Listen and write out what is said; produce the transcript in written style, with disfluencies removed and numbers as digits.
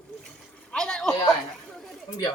ไปเลย โอ้ ได้ฮะ มึงเดียว